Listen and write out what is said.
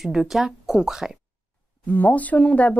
De cas concrets. Mentionnons d'abord